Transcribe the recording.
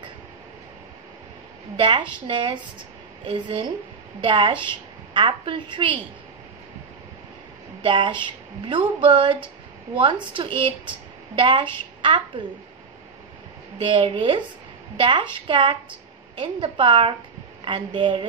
Dash nest is in dash apple tree. Dash bluebird wants to eat dash apple. There is dash cat in the park and there